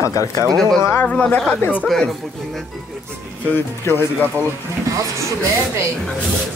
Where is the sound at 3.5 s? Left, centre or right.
Left.